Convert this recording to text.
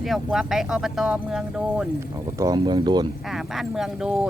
เลี้ยวขวาไปอบตเมืองโดน อบตเมืองโดน ค่ะบ้านเมืองโด